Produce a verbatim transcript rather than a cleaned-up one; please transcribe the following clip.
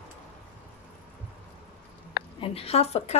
And half a cup.